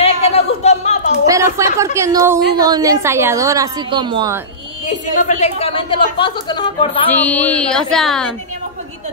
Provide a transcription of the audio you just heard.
Que nos gustó más, pero fue porque no hubo un ensayador así como... Y hicimos prácticamente los pasos que nos acordábamos. Sí, o sea... Teníamos poquito.